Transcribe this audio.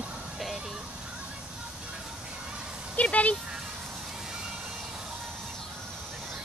Betty. Get it, Betty.